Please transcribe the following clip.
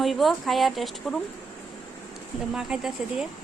হইব, খাইয়া টেস্ট করুম। মা খাইতেছে দিয়ে।